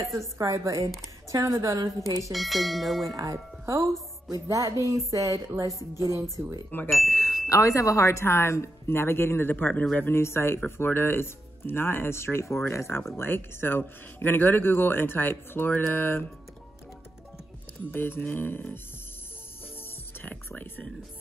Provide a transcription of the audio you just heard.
Subscribe button, turn on the bell notification so you know when I post. With that being said, let's get into it. Oh my God. I always have a hard time navigating the Department of Revenue site for Florida. It's not as straightforward as I would like. So you're gonna go to Google and type Florida business tax license.